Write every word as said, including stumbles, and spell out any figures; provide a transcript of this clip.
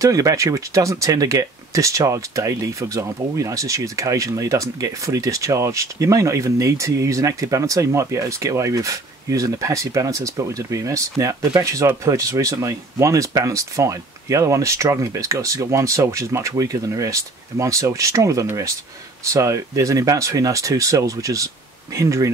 Doing a battery which doesn't tend to get discharged daily, for example, you know, it's just used occasionally, it doesn't get fully discharged. You may not even need to use an active balancer. You might be able to get away with using the passive balancer that's built into the B M S. Now, the batteries I purchased recently, one is balanced fine. The other one is struggling a bit. It's got, it's got one cell which is much weaker than the rest, and one cell which is stronger than the rest. So there's an imbalance between those two cells which is hindering